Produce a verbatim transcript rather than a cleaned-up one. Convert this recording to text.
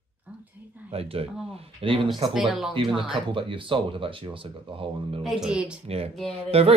Oh, do they? They do. Oh, And even the couple that even the couple that you've sold have actually also got the hole in the middle. too. They did. Yeah. Yeah. They're very.